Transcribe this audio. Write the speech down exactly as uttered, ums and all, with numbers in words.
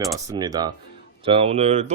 왔습니다. 자, 오늘 또.